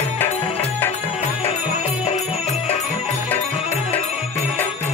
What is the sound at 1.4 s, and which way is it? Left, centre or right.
Music, left.